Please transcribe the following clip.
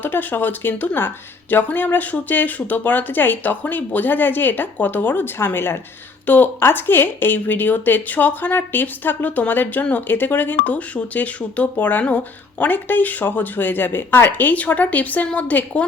অতটা সহজ কিন্তু না। যখনই আমরা সূচে সুতো পরাতে যাই তখনই বোঝা যায় যে এটা কত বড় ঝামেলার। তো আজকে এই ভিডিওতে 6খানা টিপস থাকলো তোমাদের জন্য, এতে করে কিন্তু সূচে সুতো পরানো অনেকটাই সহজ হয়ে যাবে। আর এই 6টা টিপসের মধ্যে কোন